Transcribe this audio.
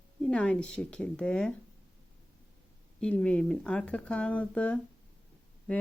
Yine aynı şekilde ilmeğimin arka kanadı ve